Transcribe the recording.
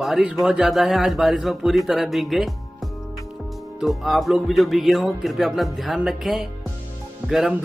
बारिश बहुत ज्यादा है, आज बारिश में पूरी तरह भीग गए। तो आप लोग भी जो भीगे हो कृपया अपना ध्यान रखें, गर्म।